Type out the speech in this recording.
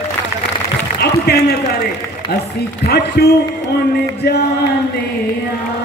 अब कहना चाह रहे, असी खाटू उन जाने।